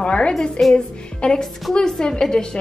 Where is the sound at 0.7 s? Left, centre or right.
Centre.